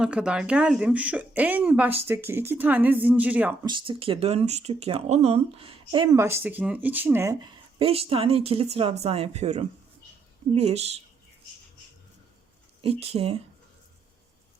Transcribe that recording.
Kadar geldim. Şu en baştaki iki tane zincir yapmıştık ya, dönmüştük ya, onun en baştakinin içine 5 tane ikili trabzan yapıyorum. 1 2.